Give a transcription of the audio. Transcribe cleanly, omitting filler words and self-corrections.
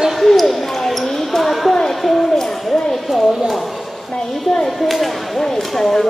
是每一个队出2位球友，每一队出2位球友。